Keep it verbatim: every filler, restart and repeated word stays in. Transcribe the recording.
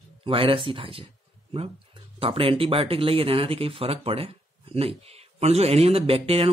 વાયરસથી થાય છે, બરાબર? તો આપણે એન્ટીબાયોટિક લઈએ તો એનાથી કંઈ ફરક પડે નહીં, પણ જો એની અંદર બેક્ટેરિયાનું